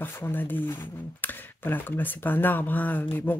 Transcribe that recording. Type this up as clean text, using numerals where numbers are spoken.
Parfois on a des... Voilà, comme là c'est pas un arbre, hein, mais bon.